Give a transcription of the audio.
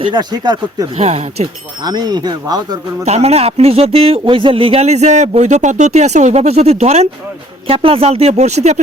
এটা স্বীকার করতে হবে। হ্যাঁ হ্যাঁ ঠিক। আমি ভাব তর্কের মধ্যে। তার মানে আপনি যদি ওই যে লিগালি যে বৈধ পদ্ধতি আছে ওইভাবে যদি ধরেন, খেপলা জাল দিয়ে বড়শি দিয়ে আপনি।